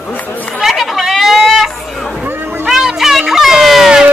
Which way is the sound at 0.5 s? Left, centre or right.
Centre.